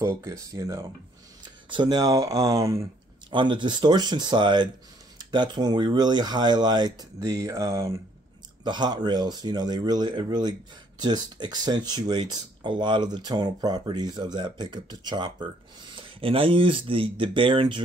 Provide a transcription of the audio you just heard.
Focus, you know. So now on the distortion side, that's when we really highlight the Hotrails. You know, it really just accentuates a lot of the tonal properties of that pickup, the chopper. And I use the Behringer